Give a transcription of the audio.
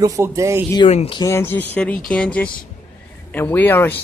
Beautiful day here in Kansas City, Kansas, and we are